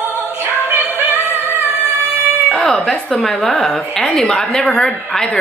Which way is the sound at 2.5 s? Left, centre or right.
Centre.